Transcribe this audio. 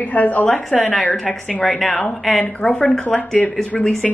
Because Alexa and I are texting right now, and Girlfriend Collective is releasing